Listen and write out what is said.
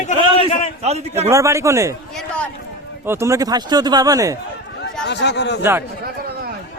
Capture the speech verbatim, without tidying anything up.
ঘোড়ার বাড়ি কোনে? ও, তোমরা কি ফার্স্টে হতে পারবা না? যাক।